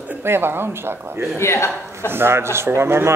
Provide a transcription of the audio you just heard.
We have our own shot glass. Yeah. Yeah. Not just for one more month.